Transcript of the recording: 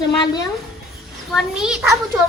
จะมาเลี้ยง วันนี้ท่านผู้ชม